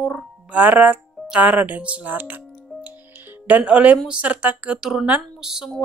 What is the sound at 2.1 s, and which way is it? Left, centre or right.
Speech, right.